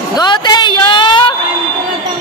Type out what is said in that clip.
Go, Teo!